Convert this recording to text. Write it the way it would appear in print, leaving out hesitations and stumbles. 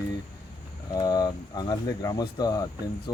हांगासले ग्रामस्थ आहा तेंचो.